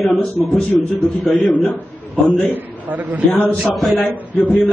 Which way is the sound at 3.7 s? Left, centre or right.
Centre.